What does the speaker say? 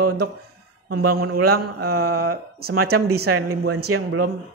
Untuk membangun ulang semacam desain Lim Buan Chi yang belum